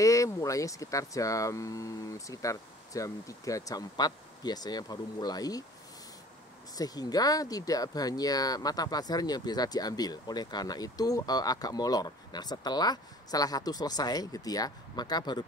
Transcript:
Mulainya sekitar jam 3, jam 4 biasanya baru mulai, sehingga tidak banyak mata pelajaran yang biasa diambil. Oleh karena itu agak molor. Nah, setelah salah satu selesai gitu ya, maka baru